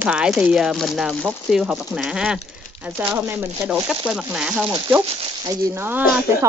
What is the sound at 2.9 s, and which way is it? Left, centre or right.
Speech, right.